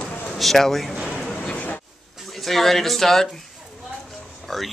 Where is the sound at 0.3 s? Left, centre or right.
Centre.